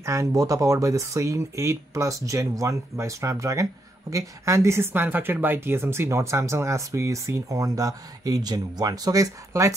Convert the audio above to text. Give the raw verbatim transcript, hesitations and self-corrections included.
And both are powered by the same eight plus Gen one by Snapdragon. Okay, and this is manufactured by T S M C, not Samsung, as we seen on the eight Gen one. So guys, let's